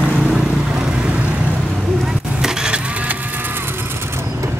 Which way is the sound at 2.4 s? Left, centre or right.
Centre.